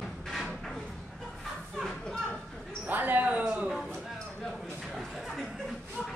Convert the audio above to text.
Hallo.